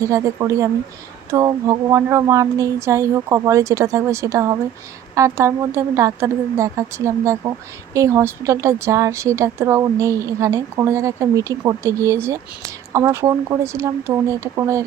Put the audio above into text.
রাতে করি আমি। তো ভগবানেরও মান নেই, যাই হোক কপালে যেটা থাকবে সেটা হবে। আর তার মধ্যে আমি ডাক্তারকে দেখাচ্ছিলাম, দেখো এই হসপিটালটা যার সেই ডাক্তারবাবু নেই এখানে, কোনো জায়গায় একটা মিটিং করতে গিয়েছে। আমরা ফোন করেছিলাম, তো উনি একটা কোনো।